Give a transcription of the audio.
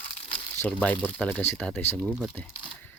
Survivor talaga si tatay sa gubat eh.